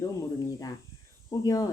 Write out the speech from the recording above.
모릅니다. 혹여.